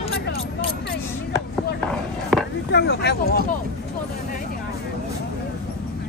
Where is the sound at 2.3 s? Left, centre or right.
Centre.